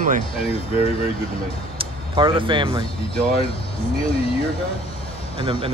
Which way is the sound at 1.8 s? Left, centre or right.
Centre.